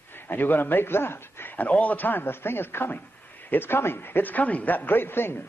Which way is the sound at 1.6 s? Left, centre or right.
Left.